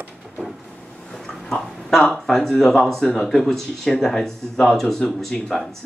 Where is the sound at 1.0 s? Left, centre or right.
Centre.